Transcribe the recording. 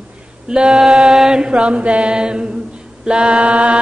Learn from them.